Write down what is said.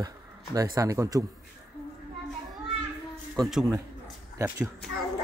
Đây, sang đến con chung. Con chung này đẹp chưa?